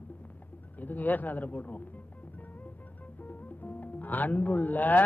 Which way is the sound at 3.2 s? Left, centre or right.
Left.